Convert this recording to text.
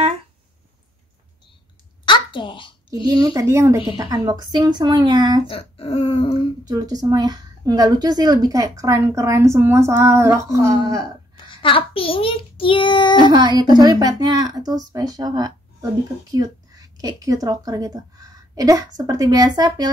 Oke. Jadi ini tadi yang udah kita unboxing semuanya. Lucu-lucu semua ya. Enggak lucu sih, lebih kayak keren-keren semua soal rocker. Tapi ini cute. Ya, kecuali petnya itu spesial, kayak lebih ke cute, kayak cute rocker gitu. Udah, seperti biasa pilih.